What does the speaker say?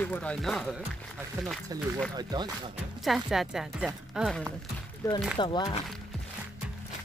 What I know. I cannot tell you what I don't know. จ้าจ้าจ้าจ้าเออโดนแต่ว่า